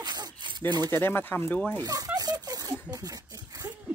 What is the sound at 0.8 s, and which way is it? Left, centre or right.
Speech, left.